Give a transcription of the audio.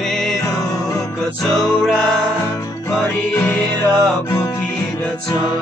मेरो कचौरा भरिएर पोखिँदछ।